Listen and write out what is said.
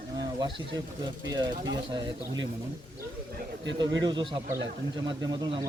वाशीचे PSI आहेत घुले म्हणून, ते तो व्हिडिओ जो सापडला आहे तुमच्या माध्यमातून आम्हाला.